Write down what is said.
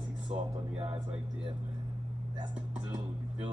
He's soft on the eyes right there, man. That's the dude. You feel